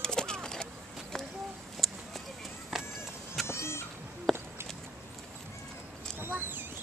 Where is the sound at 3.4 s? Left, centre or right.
Left.